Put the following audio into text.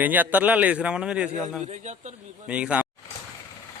ఏం చేస్తారు వాళ్ళు? వేసుకురామన్నా మీరు వేసుకెళ్తున్నారు. మీకు.